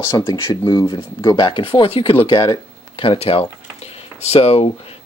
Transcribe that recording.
Something should move and go back and forth. You could look at it, kind of tell. So.